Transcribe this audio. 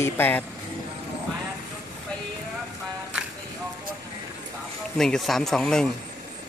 8 1.321.